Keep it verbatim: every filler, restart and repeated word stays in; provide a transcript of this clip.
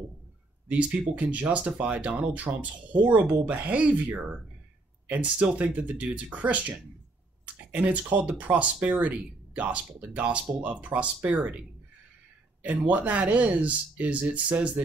These people can justify Donald Trump's horrible behavior and still think that the dude's a Christian. And it's called the prosperity gospel, the gospel of prosperity. And what that is, is it says that